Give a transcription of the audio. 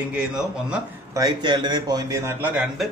Link ചെയ്യുന്നതും ഒന്ന് right ചൈൽഡിനെ point ചെയ്യുന്നതായിട്ടുള്ള രണ്ട്.